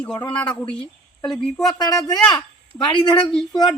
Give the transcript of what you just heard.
ঘটনাটা ঘটিছে? তাহলে বিপদ তাড়া যায়া বাড়ি ধরে বিপদ।